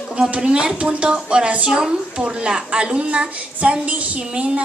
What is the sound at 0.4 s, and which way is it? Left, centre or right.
A woman's voice, centre.